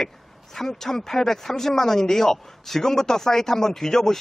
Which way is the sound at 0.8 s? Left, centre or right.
Centre.